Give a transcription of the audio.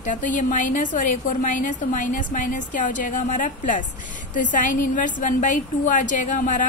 तो ये माइनस और एक और माइनस, तो माइनस माइनस क्या हो जाएगा हमारा प्लस, तो साइन इनवर्स 1/2 आ जाएगा हमारा।